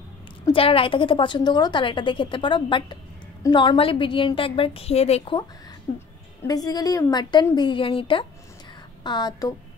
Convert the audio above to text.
যারা রায়তা খেতে পছন্দ করো তারা এটাতে খেতে পারো, বাট নর্মালি বিরিয়ানিটা একবার খেয়ে দেখো, বেসিক্যালি মাটন বিরিয়ানিটা। তো।